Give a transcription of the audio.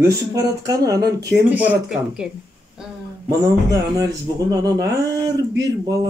Өсүп баратканы, анан кемип бараткан. Мынандай анализ болгондо, анан ар бир бала.